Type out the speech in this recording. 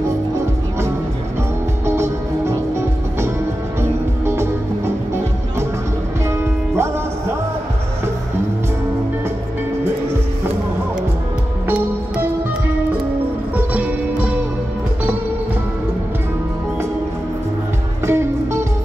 Brother Sykes, please come home.